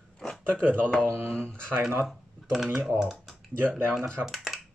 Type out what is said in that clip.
ถ้าเกิดเราลองคลายน็อตตรงนี้ออกเยอะแล้วนะครับ